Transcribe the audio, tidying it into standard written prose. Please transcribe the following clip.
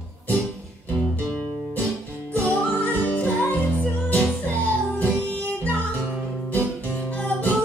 Go on, try to tear me down. I will.